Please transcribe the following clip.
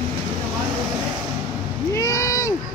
Ying!